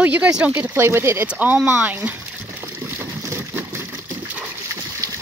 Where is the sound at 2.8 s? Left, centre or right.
Right.